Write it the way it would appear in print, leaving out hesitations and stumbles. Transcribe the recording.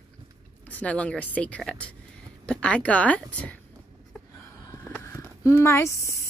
It's no longer a secret. But I got my